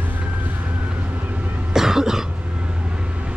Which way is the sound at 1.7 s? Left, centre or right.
Centre.